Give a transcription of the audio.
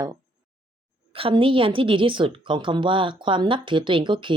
คำนิยามที่ดีที่สุดของคำว่าความนับถือตัวเองก็คื